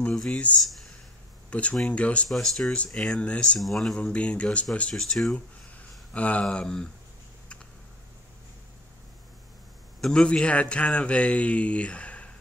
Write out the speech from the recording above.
Movies between Ghostbusters and this, and one of them being Ghostbusters 2. The movie had kind of a